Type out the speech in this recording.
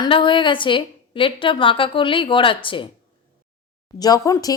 ঠান্ডা হয়ে গেছে, প্লেটটা বাঁকা করলেই গড়াচ্ছে। যখন ঠিক।